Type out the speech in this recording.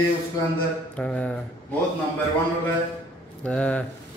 उसके अंदर बहुत नंबर 1 वाला है।